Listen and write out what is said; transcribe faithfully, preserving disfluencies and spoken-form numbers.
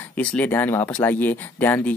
इसलिए ध्यान वापस लाइए, ध्यान दीजिए।